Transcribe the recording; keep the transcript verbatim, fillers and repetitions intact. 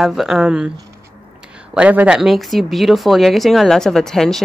Um, whatever that makes you beautiful. You're getting a lot of attention.